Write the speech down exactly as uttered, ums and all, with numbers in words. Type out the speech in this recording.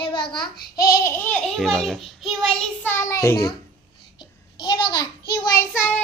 हे बघा, हे हे ही वाली हे बघा. ही वाली साल आहे हे घे. ना, हे बघा, ही वाली साल.